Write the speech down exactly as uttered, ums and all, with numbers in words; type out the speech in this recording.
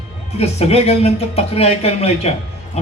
तिथे सगळे गेल्यानंतर तक्रारी ऐकायला मिळायच्या.